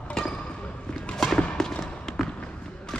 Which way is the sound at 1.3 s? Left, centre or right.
Centre.